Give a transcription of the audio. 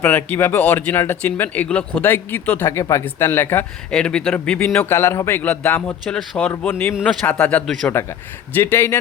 আপনারা কিভাবে অরিজিনালটা চিনবেন? এগুলো খোদাইকৃত থাকে পাকিস্তান লেখা, এর ভিতরে বিভিন্ন কালার হবে। এগুলোর দাম হচ্ছিল সর্বনিম্ন ৭,২০০ টাকা, যেটাই নেন।